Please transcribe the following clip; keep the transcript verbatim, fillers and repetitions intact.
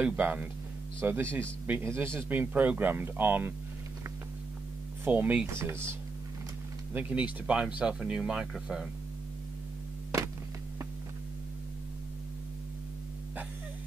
Band. So this is this has been programmed on four meters. I think he needs to buy himself a new microphone.